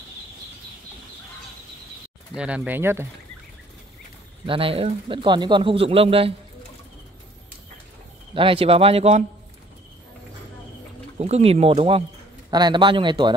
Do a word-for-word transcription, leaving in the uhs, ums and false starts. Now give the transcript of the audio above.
Đây là đàn bé nhất này. Đàn này ơ, vẫn còn những con không rụng lông đây. Đàn này chị vào bao nhiêu con? Cũng cứ nghìn một đúng không? Đàn này là bao nhiêu ngày tuổi?